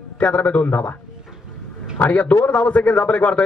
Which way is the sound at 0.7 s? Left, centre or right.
Left.